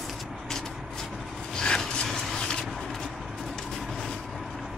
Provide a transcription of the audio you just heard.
(no speech)